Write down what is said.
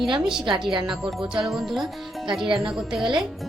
নিরামিষ গাটি রান্না করব। চলো বন্ধুরা, গাটি রান্না করতে গেলে